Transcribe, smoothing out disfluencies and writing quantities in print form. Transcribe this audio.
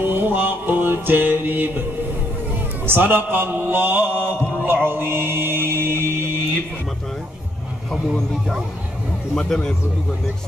واقترب. صدق الله العظيم. Matin xamu woon luy jàng bi ma demee ba Louga nekk.